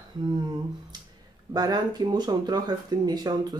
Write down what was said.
Baranki muszą trochę w tym miesiącu